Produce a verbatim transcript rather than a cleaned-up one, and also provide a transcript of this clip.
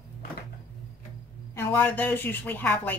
And a lot of those usually have like